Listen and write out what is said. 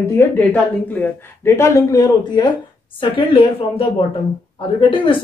है data link layer. Data link layer होती है second layer from the bottom. Are you getting this?